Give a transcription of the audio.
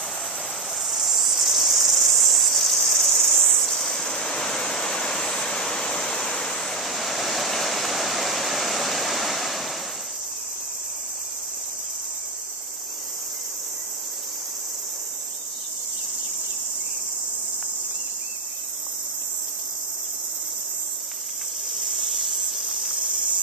(no speech)